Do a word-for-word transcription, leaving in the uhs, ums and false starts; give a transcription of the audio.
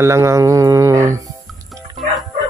Lang ang.